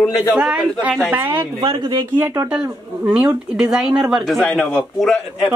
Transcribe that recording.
Front and back work देखिए, total new designer work, designer work पूरा।